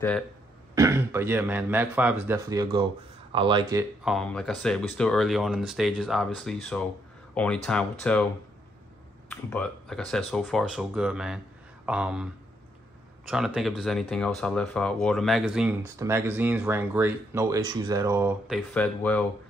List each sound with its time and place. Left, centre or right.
0.7 s speech: centre
4.0 s speech: centre
9.3 s speech: centre
13.3 s speech: centre
18.7 s speech: centre